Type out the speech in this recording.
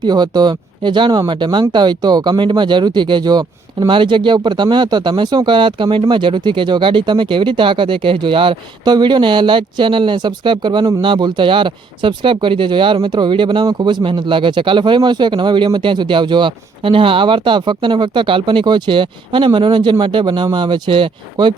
હતો એ જાણવા માટે માંગતા હોય તો કમેન્ટમાં જરૂરથી કહેજો. અને મારી જગ્યા ઉપર તમે હતો, તમે શું કરાત, કમેન્ટમાં જરૂરથી કહેજો. ગાડી તમે કેવી રીતે હાંકત એ કહેજો યાર. તો વિડીયોને લાઇક, ચેનલને સબસ્ક્રાઈબ કરવાનું ના ભૂલતા યાર. સબસ્ક્રાઈબ કરી દેજો યાર. મિત્રો, વિડીયો બનાવવામાં ખૂબ જ મહેનત લાગે છે. કાલે ફરી મળશું એક નવા વિડીયોમાં, ત્યાં સુધી આવજો. અને હા, આ વાર્તા ફક્ત ને ફક્ત કાલ્પનિક હોય છે અને મનોરંજન માટે બનાવવામાં આવે છે. કોઈ.